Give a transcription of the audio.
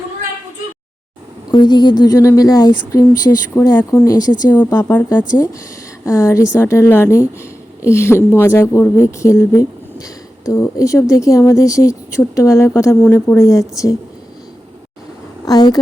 ওইদিকে দুজনে মিলে আইসক্রিম শেষ করে এখন এসেছে ওর পাপার কাছে রিসর্টের লনে, মজা করবে, খেলবে। তো এসব দেখে আমাদের সেই ছোট্টবেলার কথা মনে পড়ে যাচ্ছে। আগেকার।